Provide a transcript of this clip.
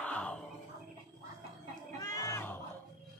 Wow. Wow.